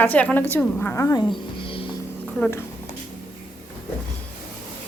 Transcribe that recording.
আছে, এখনো কিছু ভাঙা হয়নি। খোলোটা।